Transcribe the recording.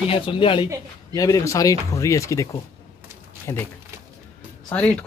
है चुल्ली वाली, यह भी देखो सारी ईंट खुल रही है इसकी, देखो ये देख सारी ईंट।